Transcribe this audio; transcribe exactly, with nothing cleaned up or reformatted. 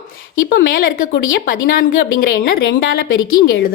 இப்போ மேலே இருக்கக்கூடிய பதினான்கு அப்படிங்கிற எண்ணை ரெண்டால் பெருக்கி இங்கே எழுதணும்.